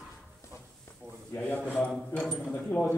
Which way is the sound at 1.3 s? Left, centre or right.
Left.